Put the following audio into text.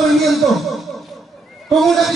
Movimiento con una.